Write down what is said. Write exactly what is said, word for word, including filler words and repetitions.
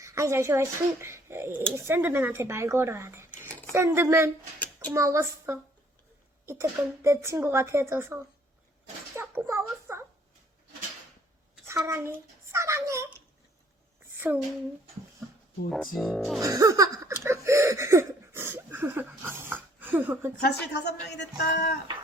아니, 잠시만. 신, 이 샌드맨한테 말 걸어야 돼. 샌드맨, 고마웠어. 이태권 내 친구가 돼줘서 진짜 고마웠어. 사랑해, 사랑해. 승. 뭐지? 다시 다섯 명이 됐다.